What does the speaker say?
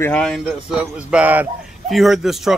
Behind it, so it was bad. If you heard this truck